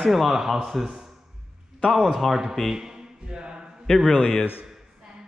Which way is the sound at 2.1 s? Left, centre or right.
Centre.